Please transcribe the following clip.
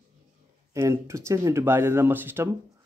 And to change into binary number system,